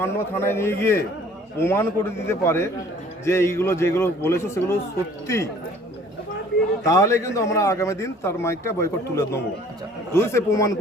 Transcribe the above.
পান্ডুয়া থানায় নিয়ে গিয়ে প্রমাণ করে দিতে পারে যে এইগুলো যেগুলো বলেছে সেগুলো সত্যি, তাহলে কিন্তু আমরা আগামী দিন তার মাইকটা বয়কট তুলে নেবো, যদি সে প্রমাণ।